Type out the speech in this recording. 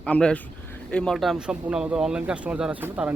আমরা এই মালটা সম্পূর্ণ আমাদের অনলাইন কাস্টমার যারা ছিল তারা।